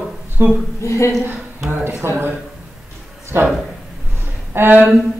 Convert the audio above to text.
Scoop. Scope.